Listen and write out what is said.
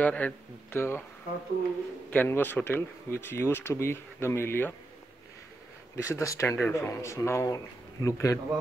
Are at the Canvas Hotel, which used to be the Melia. This is the standard room. So now look at.